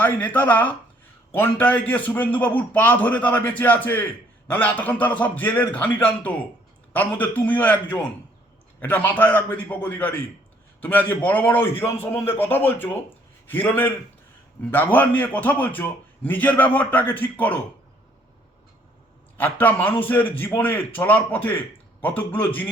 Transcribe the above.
নেতারা কন্টায় গিয়ে শুভেন্দুবাবুর পা ধরে তারা বেঁচে আছে, নাহলে এতক্ষণ তারা সব জেলের ঘানি টানতো। তার মধ্যে তুমিও একজন। এটা মাথায় রাখবে দীপক অধিকারী। তুমি আজকে বড় বড় হিরণ সম্বন্ধে কথা বলছো, হিরণের ব্যবহার নিয়ে কথা বলছো, নিজের ব্যবহারটাকে ঠিক করো। একটা মানুষের জীবনে চলার পথে কতগুলো জিনিস।